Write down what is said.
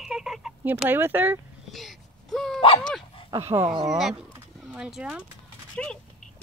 You can play with her? Oh. I love you. One jump. Drink.